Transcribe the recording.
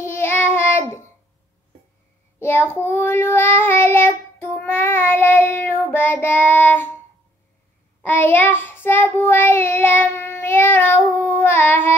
أحد. يقول أهلكت مالا لبدا. أيحسب أن لم يره أحد.